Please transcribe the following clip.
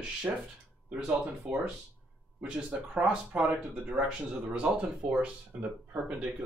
Shift the resultant force, which is the cross product of the directions of the resultant force and the perpendicular.